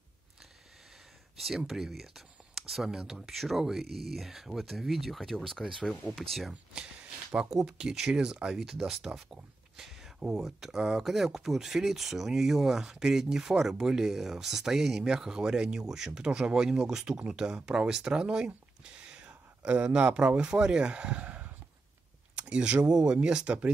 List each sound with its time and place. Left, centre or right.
1.7 s speech: centre
6.5 s speech: centre